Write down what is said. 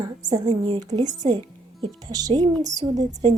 Зеленіють ліси, і пташині всюди дзвенять.